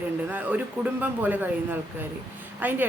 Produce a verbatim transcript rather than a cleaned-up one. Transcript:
ഒരു കുടുംബം പോലെ കഴിയുന്ന ആൾക്കാർ. അതിന്റെ.